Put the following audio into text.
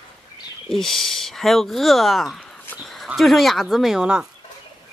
咦，还有个，就剩鸭子没有了。